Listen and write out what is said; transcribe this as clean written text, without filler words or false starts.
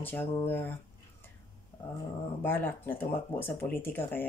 Siyang balak na tumakbo sa politika kaya.